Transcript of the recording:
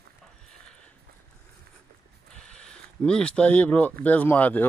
Ništa Ibro bez mlade.